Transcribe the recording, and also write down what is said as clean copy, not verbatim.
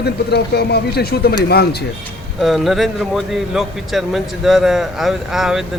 પત્ર આપવામાં આવ્યું છે, શું તમારી માંગ છે? નરેન્દ્ર મોદી લોક વિચાર મંચ દ્વારા આ આવેદન.